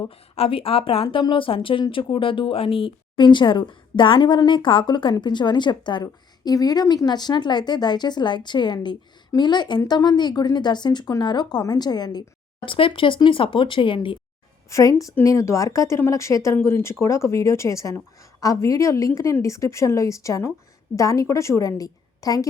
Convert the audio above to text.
అవి ఆ ప్రాంతంలో సంచరించకూడదు అని చెప్పించారు. దాని వలనే కాకులు కనిపించవని చెప్తారు. ఈ వీడియో మీకు నచ్చినట్లయితే దయచేసి లైక్ చేయండి. మీలో ఎంతమంది ఈ గుడిని దర్శించుకున్నారో కామెంట్ చేయండి. సబ్స్క్రైబ్ చేసుకుని సపోర్ట్ చేయండి. ఫ్రెండ్స్, నేను ద్వారకా తిరుమల క్షేత్రం గురించి కూడా ఒక వీడియో చేశాను. ఆ వీడియో లింక్ నేను డిస్క్రిప్షన్లో ఇచ్చాను, దాన్ని కూడా చూడండి. Thank you.